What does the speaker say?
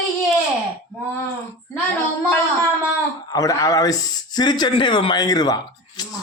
அவ சிரிச்சண்டே இவன் மயங்கிருவா.